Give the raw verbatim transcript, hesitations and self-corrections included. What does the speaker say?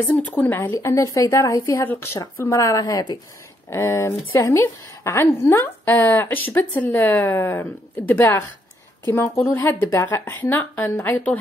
لازم تكون معاه، لأن الفايدة راهي في هذه القشرة، في المرارة هذه. آه متفاهمين؟ عندنا آه عشبه الدباغ، كما نقولوا لها الدباغ، إحنا نعيطوا.